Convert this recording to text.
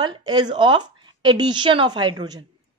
Is of addition of hydrogen.